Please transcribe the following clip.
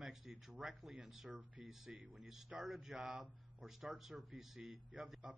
MXD directly in ServPC. When you start a job or start ServPC, you have the